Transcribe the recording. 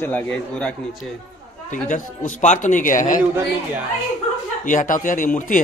चला गया इस बोरा के नीचे। तो इधर उस पार तो नहीं गया है? नहीं, उधर नहीं गया है। ये हटाओ तो यार, ये मूर्ति है।